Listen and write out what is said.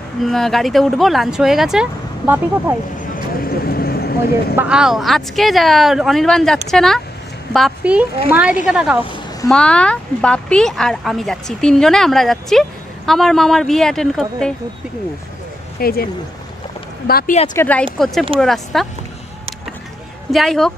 গাড়িতে উঠবো, লাঞ্চ হয়ে গেছে। বাপি কোথায়? ওই যে আজকে অনির্বাণ যাচ্ছে না, বাপি, মা এদিকে তাকাও, মা, বাপি আর আমি যাচ্ছি, তিনজনে আমরা যাচ্ছি আমার মামার বিয়ে অ্যাটেন্ড করতে। এই যে বাপি আজকে ড্রাইভ করছে পুরো রাস্তা। যাই হোক।